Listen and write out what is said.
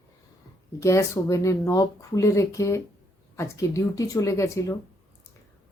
Gas ওভেনের নব খুলে রেখে আজকে ডিউটি চলে গেছিল।